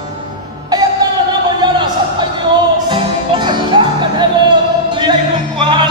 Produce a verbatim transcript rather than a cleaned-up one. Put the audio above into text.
Ay, at na ko yara sa ay Dios. O kasyakan hello. Iyay kung.